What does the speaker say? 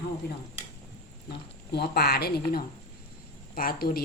เฮาพี่น้อง เนาะหัวปลาได้นี่พี่น้อง ปลาตัวเดียว